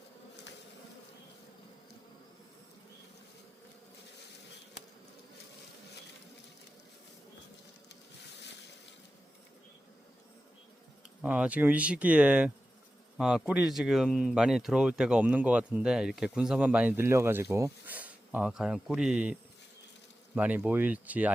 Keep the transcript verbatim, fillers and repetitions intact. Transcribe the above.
아, 지금 이 시기에 아, 꿀이 지금 많이 들어올 데가 없는 것 같은데 이렇게 군사만 많이 늘려가지고 아, 과연 꿀이 많이 모일지.